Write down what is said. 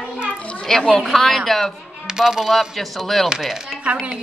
It will kind of bubble up just a little bit. How are we going to